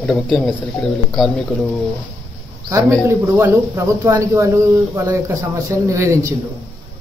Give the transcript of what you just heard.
అంటే ముఖ్యంగా సార్ ఇక్కడ వీళ్ళు కార్మికులు ఇప్పుడు వాళ్ళు ప్రభుత్వానికి వాళ్ళు వాళ్ళ యొక్క సమస్యలు నివేదించిండ్రు.